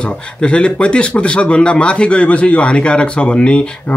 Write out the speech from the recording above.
त्यसैले 35% भन्दा माथि गएपछि यो हानिकारक छ भन्ने।